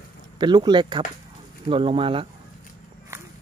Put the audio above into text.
เป็นลูกเล็กครับ หล่นลงมาแล้ว